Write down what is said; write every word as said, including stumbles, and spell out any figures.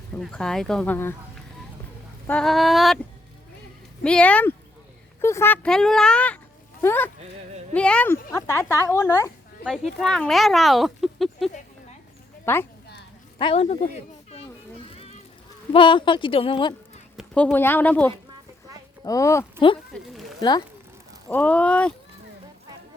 ลุงคายก็มา เปิด บีเอ็ม คือคักแทนลุละ บีเอ็มเอาตายตายโอนเลยไปผิดทางแล้วเรา ไป ไปโอนไปไป บ่กินดมทั้งหมด ผู้ผู้ยาวนะผู้ โอ้ฮะ เหรอ โอ้ย